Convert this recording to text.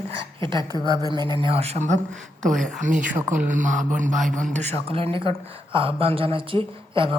এটা কীভাবে মেনে নেওয়া সম্ভব? তো আমি সকল মা বোন ভাই বন্ধু সকলের নিকট আহ্বান জানাচ্ছি এবং।